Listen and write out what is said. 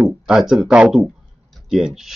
哎，这个高度点。